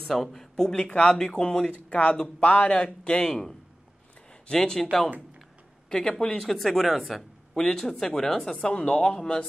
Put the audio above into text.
Publicado e comunicado para quem? Gente, então, o que que é política de segurança? Política de segurança são normas,